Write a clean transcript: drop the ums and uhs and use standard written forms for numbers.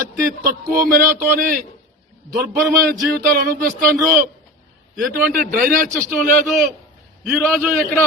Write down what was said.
అతి తక్కువ మేరతోని దుర్భరమైన జీవితాలు అనుభవిస్తున్నారు. ఎటువంటి డ్రైనేజ్ సిస్టమ్ లేదు. ఈ రోజు ఇక్కడ.